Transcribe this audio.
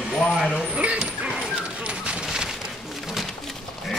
Wide open.